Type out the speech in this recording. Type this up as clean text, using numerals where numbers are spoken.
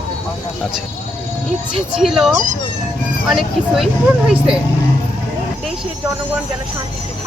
আচ্ছা। ইচ্ছে ছিল অনেক কিছুই পূরণ হয়েছে। দেশের জনগণ যেন শান্তিতে।